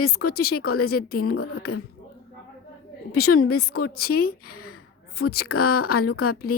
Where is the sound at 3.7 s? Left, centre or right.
Left.